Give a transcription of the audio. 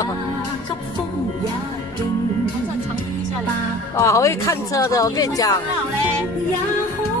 哇，好会看车的，我跟你讲。也可。